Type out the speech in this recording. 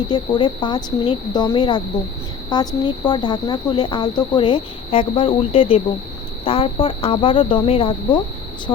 করে 5 মিনিট দমে রাখবো। 5 মিনিট পর ঢাকনা খুলে আলতো করে একবার উল্টে দেব। তারপর আবারও দমে রাখবো।